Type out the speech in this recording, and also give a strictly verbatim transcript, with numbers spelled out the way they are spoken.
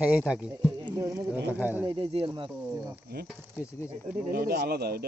খেয়েই থাকি, ওরা তো খায় না। এটাই জিএল মাছ। ওটা আলাদা, ওটা।